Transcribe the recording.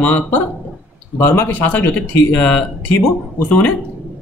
पर बर्मा के शासक जो थे थीबो, उन्होंने।